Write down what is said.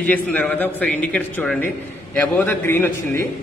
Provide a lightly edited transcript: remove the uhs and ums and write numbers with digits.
చేసిన తర్వాత ఒకసారి ఇండికేటర్స్ చూడండి, above the green వచ్చింది.